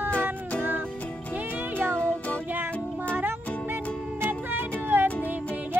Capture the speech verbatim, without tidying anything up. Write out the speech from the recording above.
Anh. Chỉ dầu cầu vàng mà đóng đinh, em sẽ đưa em đi về.